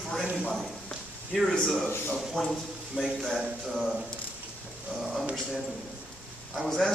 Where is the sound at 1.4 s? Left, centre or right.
Centre.